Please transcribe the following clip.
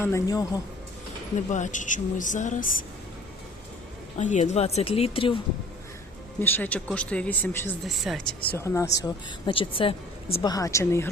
На нього не бачу чомусь зараз. А є 20 літрів. Мішечок коштує 8,60 всього-навсього. Значить, це збагачений.